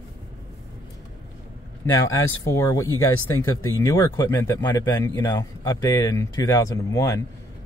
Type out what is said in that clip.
Now, as for what you guys think of the newer equipment that might have been, you know, updated in 2001,